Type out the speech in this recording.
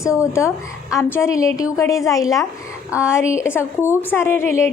होतं आमच्या रिलेटिव्हकडे जायला. खूप सारे.